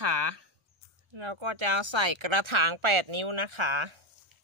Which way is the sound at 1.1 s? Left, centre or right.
Right.